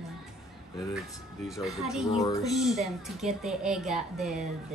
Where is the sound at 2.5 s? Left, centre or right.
Centre.